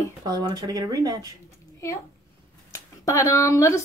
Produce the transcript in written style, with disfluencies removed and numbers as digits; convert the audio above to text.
Probably want to try to get a rematch. Yep. But let us